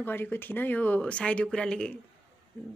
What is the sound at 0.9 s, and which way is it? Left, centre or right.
A woman's voice, left.